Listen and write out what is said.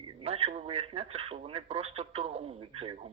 І почало вияснятися, що вони просто торгують цією.